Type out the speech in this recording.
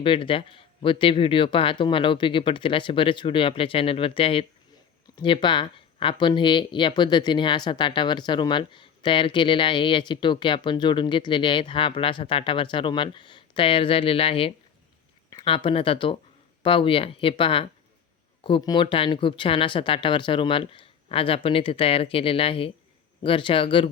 भेट द्या व ते व्हिडिओ पहा, तुम्हाला उपयोगी पडतील असे बरेच व्हिडिओ आपल्या चॅनलवरती आहेत. हे पहा, आपण हे या पद्धतीने हा असा ताटावरचा रुमाल तयार केलेला आहे. याची टोके आपण जोडून घेतलेली आहेत. हा आपला असा ताटावरचा रुमाल तयार झालेला आहे. आपण आता तो पाहूया. हे पहा, खूप मोठा आणि खूप छान असा ताटावरचा रुमाल आज आपण येथे तयार केलेला आहे. घरच्या.